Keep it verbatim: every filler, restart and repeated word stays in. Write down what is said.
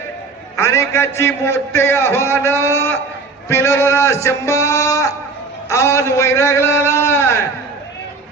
अनेकाची मोठे आव्हान पेलवणारा शंभा आज वैरागला आलाय.